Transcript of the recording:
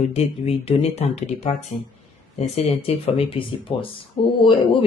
We donate am to the party. Dem say dem take from APC purse. Who?